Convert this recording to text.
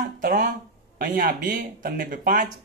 3, અહીંયા 2, 3 ને 2 5.